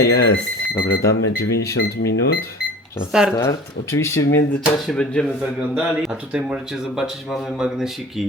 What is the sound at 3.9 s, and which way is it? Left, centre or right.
Speech, left.